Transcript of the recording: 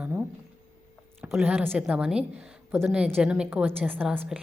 పులిహోర చేద్దామని. పొద్దున్నే జనం ఎక్కువ వచ్చేస్తారు హాస్పిటల్.